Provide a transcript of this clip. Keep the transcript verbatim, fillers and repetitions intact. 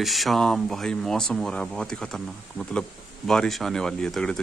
शाम भाई मौसम हो रहा है बहुत ही खतरनाक, मतलब बारिश आने वाली है तगड़े।